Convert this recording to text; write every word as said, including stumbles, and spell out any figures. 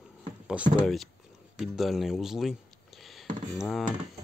Поставить педальные узлы на